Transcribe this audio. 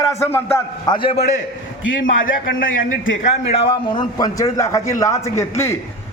असं म्हणतात अजय बडे की माझ्याकडनं यांनी ठेका मिळावा म्हणून 45 लाखाची लाच घेतली.